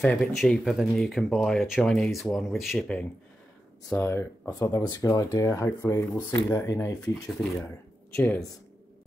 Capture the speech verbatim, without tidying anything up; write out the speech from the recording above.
Fair bit cheaper than you can buy a Chinese one with shipping. So I thought that was a good idea. Hopefully we'll see that in a future video. Cheers.